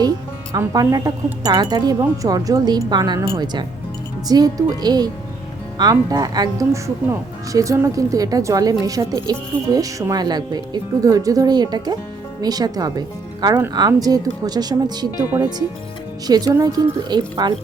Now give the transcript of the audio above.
এই আমপান্নাটা খুব তাড়াতাড়ি এবং চটজলদি বানানো হয়ে যায়। যেহেতু এই আমটা একদম শুকনো, সেজন্য কিন্তু এটা জলে মেশাতে একটু বেশ সময় লাগবে, একটু ধৈর্য ধরেই এটাকে মেশাতে হবে। কারণ আম যেহেতু খোসা সমেত সিদ্ধ করেছি, সেজন্যই কিন্তু এই পাল্প।